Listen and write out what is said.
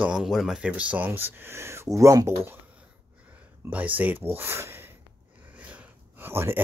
Song, one of my favorite songs, Rumble by Zayde Wolf on